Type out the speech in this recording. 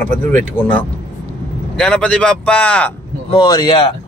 గణపతిని పెట్టుకున్నాం. గణపతి బప్పా మోరియా.